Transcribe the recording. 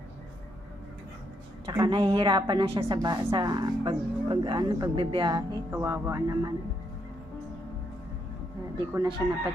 Tsaka nahihirapan na siya sa pagbibiyahe, kawawa naman. Di ko na siya.